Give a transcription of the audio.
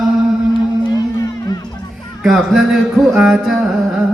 กับระลึกครูอาจา